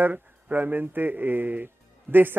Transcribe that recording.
Realmente.